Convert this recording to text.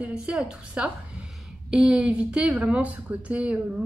Intéresser à tout ça et éviter vraiment ce côté.